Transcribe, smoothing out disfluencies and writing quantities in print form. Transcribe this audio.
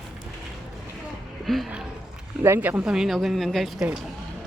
Dahil kay akong paminaw ganun guys kay.